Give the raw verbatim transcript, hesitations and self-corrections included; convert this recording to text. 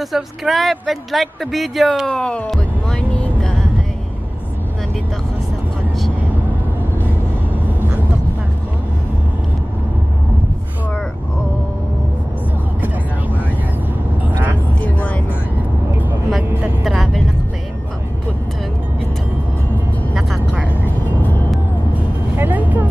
Subscribe and like the video! Good morning, guys! Nandito ako sa kotse. Antok pa ako. four oh twenty-one. Magta-travel na kami papuntang ito. Naka-car. Hello.